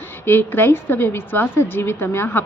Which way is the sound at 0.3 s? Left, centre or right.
Left.